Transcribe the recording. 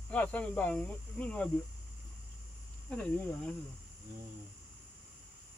Nga sɛ me ba no, me nua bi. Ɛsɛ yɛ yɛ.